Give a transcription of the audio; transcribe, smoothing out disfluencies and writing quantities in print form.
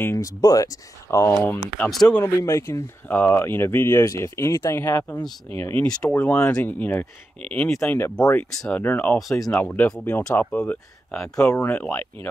But I'm still going to be making, you know, videos if anything happens, you know, any storylines, anything that breaks during the off season, I will definitely be on top of it, covering it. Like, you know,